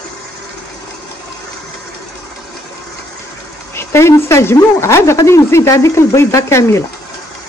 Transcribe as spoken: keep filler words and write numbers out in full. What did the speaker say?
حتى ينسجموا عاد غادي نزيد هذيك البيضة كاملة.